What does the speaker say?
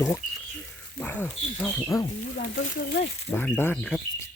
ดอก ว้าว เอ้า เอ้า บานเบิ่งๆ เลย บาน บานครับ